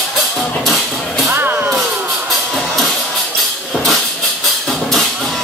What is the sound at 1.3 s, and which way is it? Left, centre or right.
Vehicle, right.